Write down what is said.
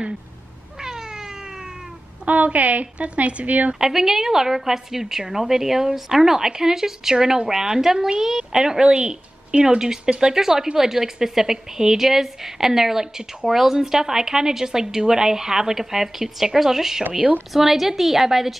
Okay, that's nice of you. I've been getting a lot of requests to do journal videos. I don't know, I kind of just journal randomly. I don't really, you know, do specific, like there's a lot of people that do like specific pages and their like tutorials and stuff. I kind of just like do what I have. Like if I have cute stickers, I'll just show you. So when I did the I buy the